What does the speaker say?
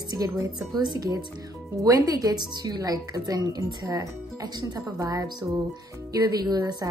To get where it's supposed to get. When they get to like, it's an interaction type of vibe, so either they go the side.